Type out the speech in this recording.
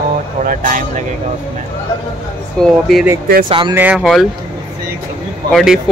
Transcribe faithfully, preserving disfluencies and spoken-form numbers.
थोड़ा टाइम लगेगा उसमें। तो अभी देखते हैं, सामने है हॉल ऑडी।